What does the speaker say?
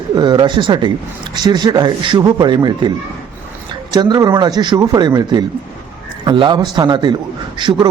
राशीसाठी शीर्षक आहे शुभ फळे मिळतील. चंद्रभ्रमणाची शुभ फळे मिळतील. लाभस्थानातील शुक्र.